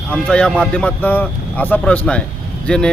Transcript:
आमचा या माध्यमातून असा प्रश्न आहे, जे.